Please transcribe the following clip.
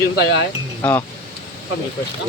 Yun tayo ay. Oh. Kami first.